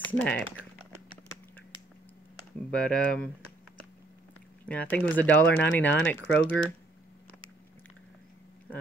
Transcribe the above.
Snack. But yeah, I think it was $1.99 at Kroger.